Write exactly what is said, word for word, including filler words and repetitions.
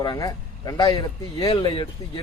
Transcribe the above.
போகிறாங்க. ரெண்டாயிரத்தி ஏழில் எடுத்து.